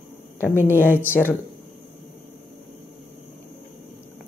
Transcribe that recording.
Miniature.